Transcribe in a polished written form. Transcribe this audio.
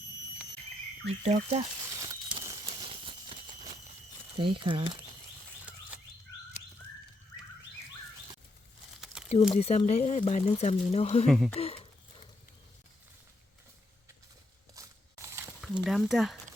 อีกดอกจ้ะ ใส่ขา จูมสิซ้ำได้เอ้ยบานยังซ้ำนี่เนาะ ผึ่งดำจ้ะ